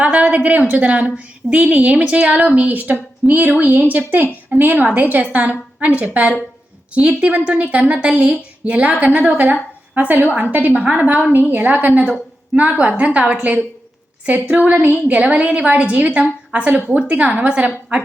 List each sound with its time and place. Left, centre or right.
0.0 s a woman's voice: right
12.5 s a woman's voice: right
14.7 s a woman's voice: right